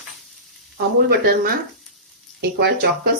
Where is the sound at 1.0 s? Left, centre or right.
Right.